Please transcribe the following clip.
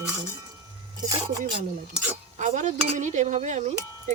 খেতে খুবই ভালো লাগে। আবারও 2 মিনিট এভাবে আমি।